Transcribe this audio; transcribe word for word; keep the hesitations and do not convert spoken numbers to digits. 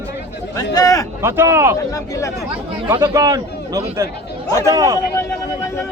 কত কতক্ষণ নগদ দেন। কত?